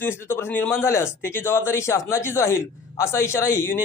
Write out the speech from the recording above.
सुव्यवस्थेचा प्रश्न निर्माण झाल्यास त्याची जबाबदारी शासनाचीच राहील, असा इशाराही युनियन.